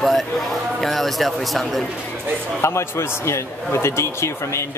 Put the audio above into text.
But you know, that was definitely something. How much was, you know, with the DQ from